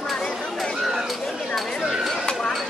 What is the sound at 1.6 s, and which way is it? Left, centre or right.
Chatter, centre.